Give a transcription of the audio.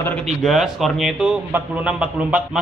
Kuarter ketiga skornya itu 46-44.